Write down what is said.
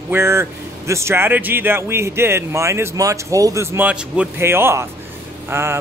Where the strategy that we did, mine as much, hold as much, would pay off.